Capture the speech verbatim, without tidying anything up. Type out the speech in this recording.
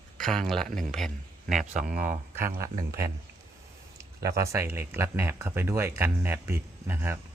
ข้างละ หนึ่ง แผ่นแหนบสองงอข้างละ หนึ่ง แผ่น แล้วก็ใส่เหล็กรัดแหนบเข้าไปด้วยกันแหนบบิดนะครับ